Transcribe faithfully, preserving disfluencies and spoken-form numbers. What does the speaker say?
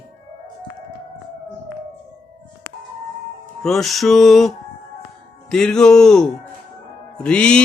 হ্রস্ব দীর্ঘ উ, রি।